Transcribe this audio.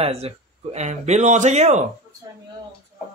बेल्नु आउँछ के हो?